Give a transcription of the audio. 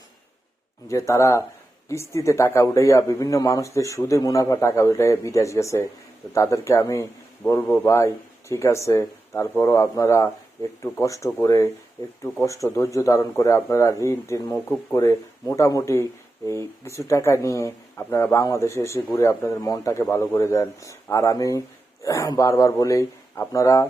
যে তারা কিস্তিতে টাকা উঠাইয়া বিভিন্ন মানুষদের সুদে মুনাফা টাকা উঠাইয়া বিদেশ গেছে। তো তাদেরকে আমি বলবো, ভাই ঠিক আছে, তারপরও আপনারা একটু কষ্ট করে, একটু কষ্ট ধৈর্য ধারণ করে আপনারা ঋণ টিন মকুব করে মোটামুটি এই কিছু টাকা নিয়ে আপনারা বাংলাদেশে এসে ঘুরে আপনাদের মনটাকে ভালো করে দেন। আর আমি বারবার বলি, আপনারা।